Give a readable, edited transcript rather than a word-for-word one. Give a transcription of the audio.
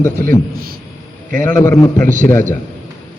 The film, Keralavarma Pazhassiraja.